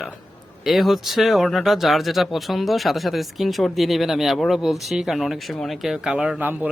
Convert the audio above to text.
এ হচ্ছে ওড়নাটা, যার যেটা পছন্দ সাথে সাথে স্ক্রিনশট দিয়ে নেবেন। আমি আবারও বলছি, কারণ অনেক সময় অনেকে কালার নাম বলে।